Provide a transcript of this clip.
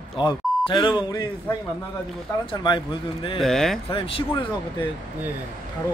아, 자, 여러분, 우리 사장님 만나가지고 다른 차를 많이 보여줬는데 네. 사장님 시골에서 그때 예, 바로.